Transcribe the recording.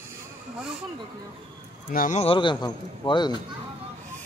ଘରକୁ ଫୋନ୍ କରିଥିଲ? ନା, ଆମ ଘରୁ କାହିଁ ଫୋନ୍ ପଳେଇବୁନି।